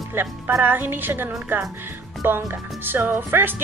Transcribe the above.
lip para hindi siya ganun ka bongga. So, first,